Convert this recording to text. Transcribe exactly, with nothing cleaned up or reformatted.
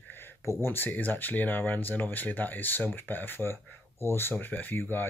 But once it is actually in our hands, then obviously that is so much better for us, so much better for you guys.